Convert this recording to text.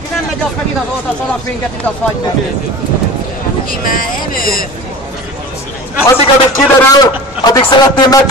Nem megy, azt meg igazoltassanak minket itt, azt hagyd meg. Nyugi már, Emő! Addig, amíg kiderül, addig szeretném meg.